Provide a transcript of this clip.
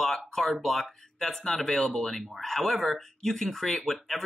Block, card block, that's not available anymore. However, you can create whatever